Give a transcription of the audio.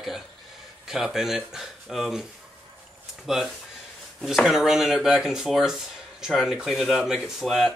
A cup in it. But I'm just kind of running it back and forth, trying to clean it up, make it flat.